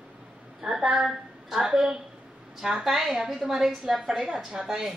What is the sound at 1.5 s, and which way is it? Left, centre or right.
Speech, centre.